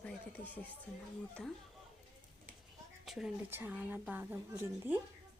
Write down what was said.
అయితే తీసేస్తున్నా మూత. చూడండి, చాలా బాగా ఊరింది.